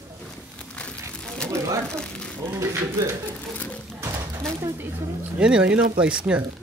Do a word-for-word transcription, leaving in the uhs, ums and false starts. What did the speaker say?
nine thirty-eight rin. Yan yun, yun ang price niya.